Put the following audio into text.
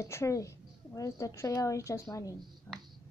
The tree. Where's the tree? I was just mining. Oh.